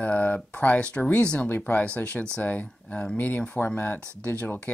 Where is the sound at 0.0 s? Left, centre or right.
Left.